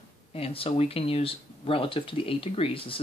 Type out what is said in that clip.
And so we can use relative to the 8 degrees. This